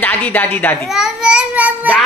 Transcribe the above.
दादी दादी दादी।